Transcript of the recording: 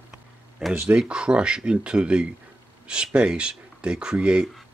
As they crush into the space, they create